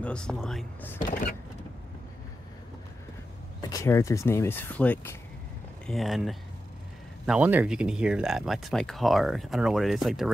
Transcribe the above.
Those lines. The character's name is Flik, and now I wonder if you can hear that. It's my car. I don't know what it is, like the